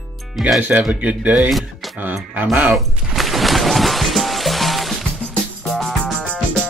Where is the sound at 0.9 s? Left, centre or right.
Right.